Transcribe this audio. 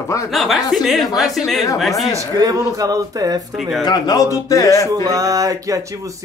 Não, vai assim mesmo, vai assim mesmo. Vai Se inscrevam no canal do TF também. Canal do TF. Deixa o like, ativa o